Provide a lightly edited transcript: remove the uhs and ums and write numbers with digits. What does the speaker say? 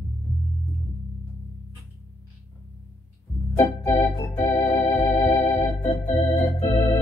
(no speech)